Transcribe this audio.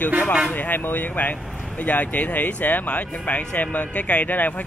Chưa có bông thì 20 nha các bạn. Bây giờ chị Thủy sẽ mở cho các bạn xem cái cây nó đang phát.